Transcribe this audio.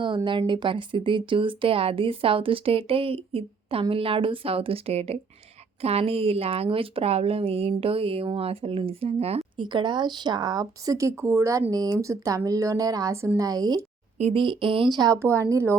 ఉందండి పరిస్థితి. చూస్తే అది సౌత్ స్టేటే, ఇది తమిళనాడు సౌత్ స్టేటే. కానీ ఈ లాంగ్వేజ్ ప్రాబ్లం ఏంటో ఏమో అసలు నిజంగా. ఇక్కడ షాప్స్కి కూడా నేమ్స్ తమిళ్లోనే రాసున్నాయి. ఇది ఏం షాపు అని.